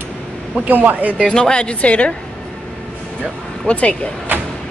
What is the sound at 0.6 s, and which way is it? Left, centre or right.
Speech, right.